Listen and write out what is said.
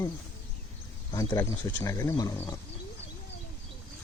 Anthracnose వచ్చినా కానీ మనం.